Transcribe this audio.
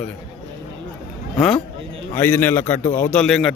5 నెలల కట్టు. అవతలది ఏం.